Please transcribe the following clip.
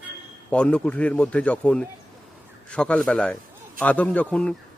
পর্ণকুটিরের মধ্যে যখন সকালবেলায় আদম যখন